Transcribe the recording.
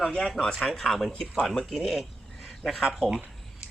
เราแยกหน่อช้างขาวเหมือนคลิปก่อนเมื่อกี้นี่เอง นะครับผม